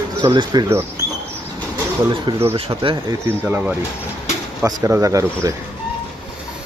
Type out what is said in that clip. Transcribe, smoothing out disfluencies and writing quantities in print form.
40 feet road, 40 fit রোডের সাথে এই তিনতলা বাড়ি, 5 কাঠা জায়গার উপরে।